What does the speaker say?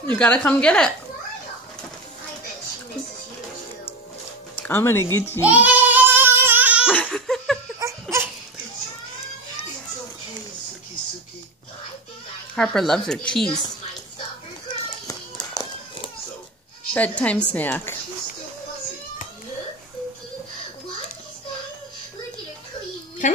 You got to come get it. I bet she misses you too. I'm going to get you. It's okay, Suki Suki. Harper loves her cheese. Bedtime snack.